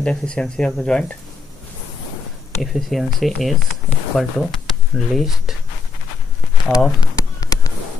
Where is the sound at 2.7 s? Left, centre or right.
Centre.